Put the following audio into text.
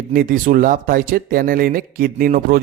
કિડનીથી શું લાભ થાય છે તેને લઈને કિડનીનો પ્રોજેક્ટ.